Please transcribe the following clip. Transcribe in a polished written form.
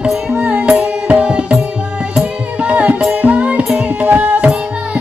Shiva Shiva Shiva Shiva Shiva Shiva.